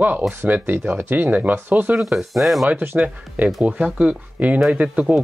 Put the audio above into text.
がおすすめっていった形になります。そうするとですね、毎年ね、500ユナイテッド航